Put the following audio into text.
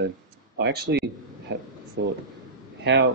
I actually thought, how